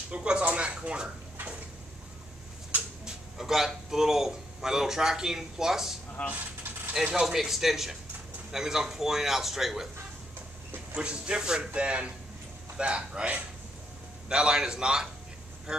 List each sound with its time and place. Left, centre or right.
0.1 s speech: right
0.5 s a sound: right
3.1 s a man's voice: centre
6.2 s speech: left
6.9 s a man's voice: centre
11.0 s a man's voice: right